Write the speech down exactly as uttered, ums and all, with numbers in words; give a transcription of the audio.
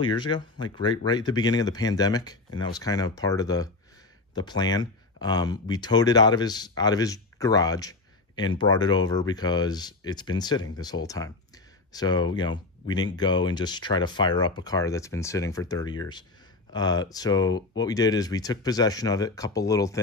Years ago, like right, right at the beginning of the pandemic, and that was kind of part of the, the plan. Um, we towed it out of his out of his garage and brought it over because it's been sitting this whole time. So, you know, we didn't go and just try to fire up a car that's been sitting for thirty years. Uh, so what we did is we took possession of it, a couple little things.